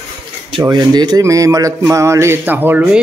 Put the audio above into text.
So yan dito, may maliit na hallway.